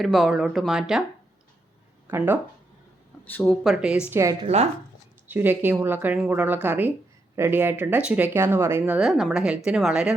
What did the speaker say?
ഒരു ബൗളിലോട്ട് മാറ്റാം. കണ്ടോ, സൂപ്പർ ടേസ്റ്റി ആയിട്ടുള്ള ചുരക്കയും ഉരുളക്കിഴങ്ങും കൂടെയുള്ള കറി റെഡി ആയിട്ടുണ്ട്. ചുരക്ക എന്ന് പറയുന്നത് നമ്മുടെ ഹെൽത്തിന് വളരെ